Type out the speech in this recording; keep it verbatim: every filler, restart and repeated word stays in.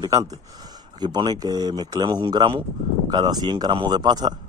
Lubricante. Aquí pone que mezclemos un gramo cada cien gramos de pasta.